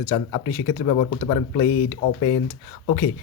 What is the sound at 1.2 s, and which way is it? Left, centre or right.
Speech, left.